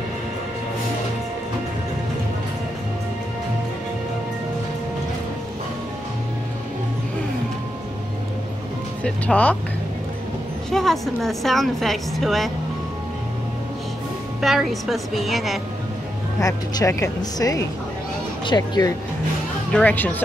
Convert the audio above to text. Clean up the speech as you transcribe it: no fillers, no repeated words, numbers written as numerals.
Does it talk? She has some sound effects to it. Battery's supposed to be in it. I have to check it and see. Check your directions.